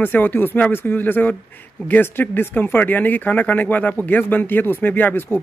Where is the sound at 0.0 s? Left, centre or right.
Left.